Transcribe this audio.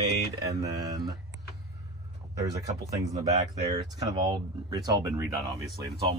Made, and then there's a couple things in the back there. It's kind of all, it's all been redone, obviously, and it's all